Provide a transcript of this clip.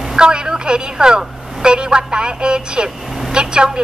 各位旅客你好，第二月台 A7金钟。